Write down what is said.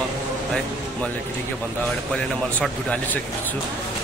है। मैले किनकि योभन्दा अगाडि पहिले नै मैले सर्ट भिडियो हालिसकेको छु।